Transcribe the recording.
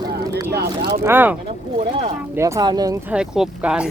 อ้าว เดี๋ยวคราวหนึ่งให้ครบกัน